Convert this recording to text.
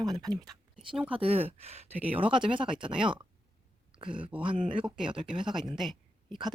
사용하는 편입니다. 신용카드 되게 여러 가지 회사가 있잖아요. 그 뭐 한 7개, 8개 회사가 있는데 이 카드.